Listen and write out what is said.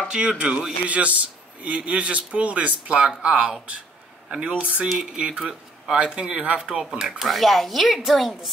What you do, you just pull this plug out and you'll see it will, I think you have to open it, right? Yeah, you're doing this.